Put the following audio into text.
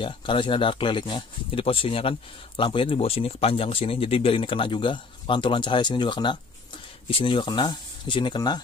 Ya, karena di sini ada akriliknya. Jadi posisinya kan lampunya di bawah sini, panjang ke sini. Jadi biar ini kena juga, pantulan cahaya sini juga kena, di sini juga kena, di sini kena.